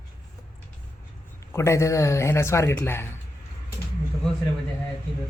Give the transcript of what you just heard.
कुठं आहे तर ह्याला स्वारगेटला. इथं भोसऱ्यामध्ये आहे तिथं.